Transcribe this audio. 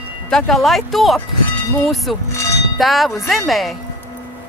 Tā kā lai top mūsu tēvu zemē.